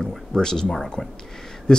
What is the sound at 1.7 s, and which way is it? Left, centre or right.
Speech, left.